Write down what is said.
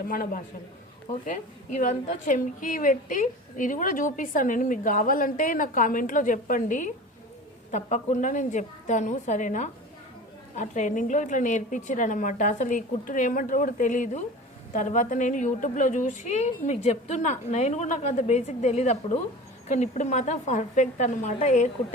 మన భాషలో. ఓకే, ఇవంతా చెమికి పెట్టి ఇది కూడా చూపిస్తాను నేను. మీకు కావాలంటే నాకు కామెంట్లో చెప్పండి, తప్పకుండా నేను చెప్తాను, సరేనా? ఆ ట్రైనింగ్లో ఇట్లా నేర్పించారు అనమాట. అసలు ఈ కుట్టును ఏమంటారో కూడా తెలీదు. తర్వాత నేను యూట్యూబ్లో చూసి మీకు చెప్తున్నా. నేను కూడా నాకు అంత బేసిక్ తెలియదు అప్పుడు, కానీ ఇప్పుడు మాత్రం పర్ఫెక్ట్ అనమాట. ఏ కుట్టు.